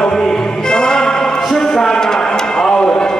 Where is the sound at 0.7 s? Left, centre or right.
Left.